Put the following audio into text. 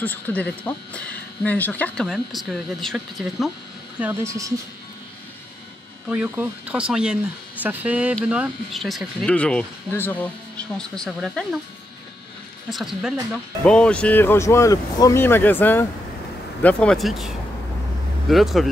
Surtout des vêtements. Mais je regarde quand même parce qu'il y a des chouettes petits vêtements. Regardez ceci. Pour Yoko, 300 yens. Ça fait, Benoît, je te laisse calculer. 2 euros. 2 euros. Je pense que ça vaut la peine, non? Elle sera toute belle là-dedans. Bon, j'ai rejoint le premier magasin d'informatique de notre ville.